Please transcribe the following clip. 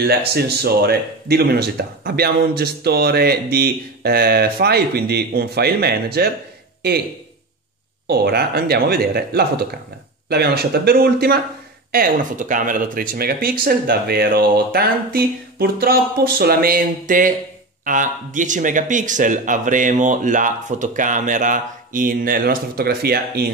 Sensore di luminosità. Abbiamo un gestore di file, quindi un file manager, e ora andiamo a vedere la fotocamera. L'abbiamo lasciata per ultima. È una fotocamera da 13 megapixel, davvero tanti. Purtroppo solamente a 10 megapixel avremo la fotocamera in la nostra fotografia in